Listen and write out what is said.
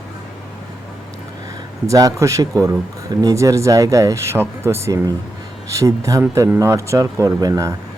যা খুশি করুক, নিজের জায়গায় শক্ত সিমি, সিদ্ধান্তে নড়চড় করবে না।